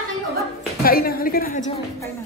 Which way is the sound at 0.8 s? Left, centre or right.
Left.